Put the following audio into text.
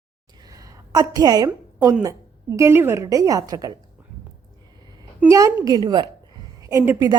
അധ്യായം 1. ഗളിവറുടെ യാത്രകൾ. ഞാൻ ഗളിവർ. എന്റെ പിതാ.